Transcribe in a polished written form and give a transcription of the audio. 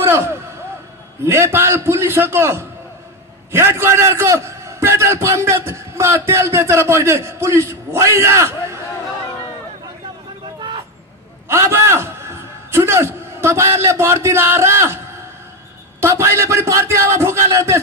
कुरो, नेपाल पुलिसको हेडक्वार्टरको पेट्रोल पम्पमा तेल बेचेर बस्ने पुलिस होइन। अब सुन्नुहोस्, तपाईहरुले वर्दी लाएर, तपाईले पनि वर्दी अब फुकालेर देश।